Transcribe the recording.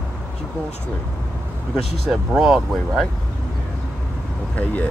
Keep going straight. Because she said Broadway, right? Yeah. Okay, yeah.